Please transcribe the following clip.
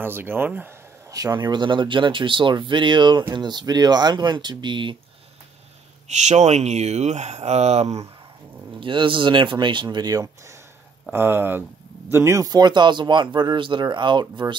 How's it going? Sean here with another Genitree Solar video. In this video, I'm going to be showing you, this is an information video, the new 4,000 watt inverters that are out